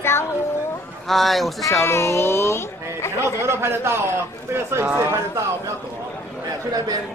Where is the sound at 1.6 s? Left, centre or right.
Left.